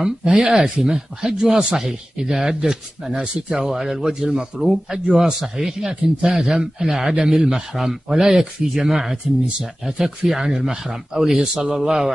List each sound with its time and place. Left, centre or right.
0.0 s speech: centre